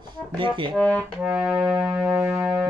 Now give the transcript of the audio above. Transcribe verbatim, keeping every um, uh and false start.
देखिए।